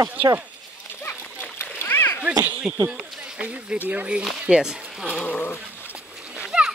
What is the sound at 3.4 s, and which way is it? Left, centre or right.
Speech, right.